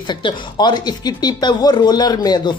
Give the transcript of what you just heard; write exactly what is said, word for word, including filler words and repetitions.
सकते हो। और इसकी टिप है वो रोलर में है दोस्तों।